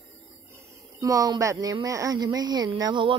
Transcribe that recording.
มองแบบนี้ไม่อาจจะไม่เห็นนะ เพราะว่า